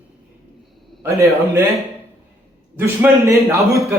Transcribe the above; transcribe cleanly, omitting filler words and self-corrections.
અને અમને દુશ્મનને નાબૂદ.